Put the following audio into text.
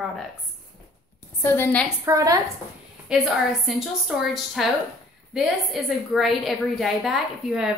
Products. So the next product is our Essential Storage Tote. This is a great everyday bag if you have